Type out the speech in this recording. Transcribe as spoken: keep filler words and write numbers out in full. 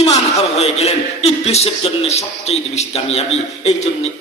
ইমান হারা হয়ে গেলেন। ইবলিসের জন্য সবচেয়ে বেশি কামিয়াবি। এই জন্য।